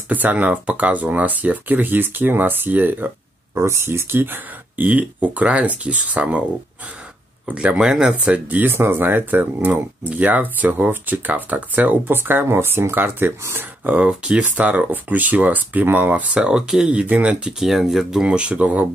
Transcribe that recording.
Спеціально в показу у нас є в киргизькій, у нас є російський і український, що саме для мене це дійсно, знаєте, ну, я цього чекав. Так, це опускаємо, всім карти в Київстар включила, спіймала, все окей. Єдине, тільки я думаю, що довго.